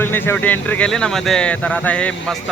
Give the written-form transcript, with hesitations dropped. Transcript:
शेवटी एंट्री केली ना मध्ये, तर आता हे मस्त.